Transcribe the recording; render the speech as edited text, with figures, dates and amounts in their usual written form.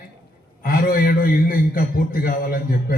6వ 7వ ఇళ్ళు ఇంకా పూర్తి కావాలని చెప్పారు.